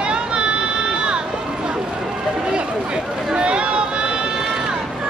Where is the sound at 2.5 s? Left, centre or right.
Right.